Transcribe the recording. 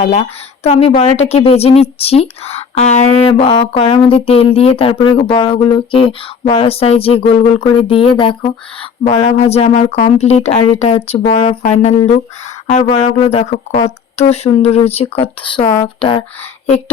তো আমি বড়াটাকে ভেজে নিচ্ছি। আর কড়ার মধ্যে তেল দিয়ে তারপরে বড়াগুলোকে বড় সাইজে গোল গোল করে দিয়ে দেখো বড়া ভাজা আমার কমপ্লিট। আর এটা হচ্ছে বড়া ফাইনাল লুক। আর বড়াগুলো দেখো কত সুন্দর হয়েছে, কত সফট। আর একটু।